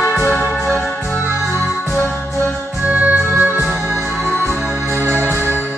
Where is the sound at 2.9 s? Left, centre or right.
Right.